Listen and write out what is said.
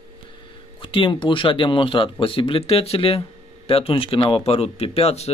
Cu timpul și-a demonstrat posibilitățile. Pe atunci când au apărut pe piață,